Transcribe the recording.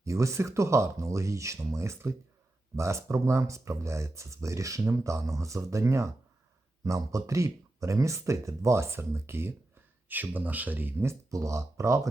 І усі, хто гарно логічно мислить, без проблем справляється з вирішенням даного завдання. Нам потрібно перемістити два сірники, щоб наша рівність була правильною.